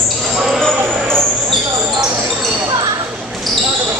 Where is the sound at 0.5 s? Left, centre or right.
Centre.